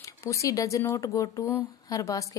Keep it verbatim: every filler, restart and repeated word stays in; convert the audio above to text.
Pussy does not go to her basket.